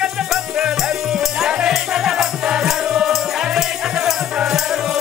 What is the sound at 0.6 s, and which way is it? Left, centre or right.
Music, centre.